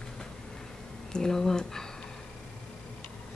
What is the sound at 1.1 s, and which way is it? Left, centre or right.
Speech, centre.